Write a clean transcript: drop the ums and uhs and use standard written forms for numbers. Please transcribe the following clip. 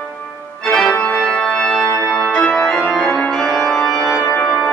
(no speech)